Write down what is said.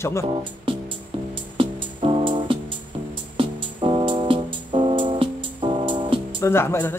Trống thôi. Đơn giản vậy thôi.